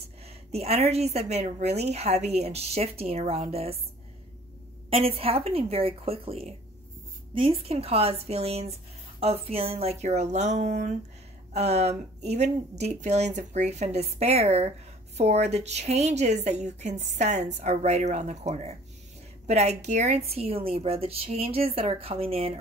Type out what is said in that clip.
The energies have been really heavy and shifting around us, and it's happening very quickly. These can cause feelings of feeling like you're alone, even deep feelings of grief and despair for the changes that you can sense are right around the corner. But I guarantee you, Libra, the changes that are coming in